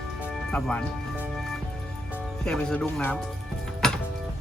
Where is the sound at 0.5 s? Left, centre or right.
Centre.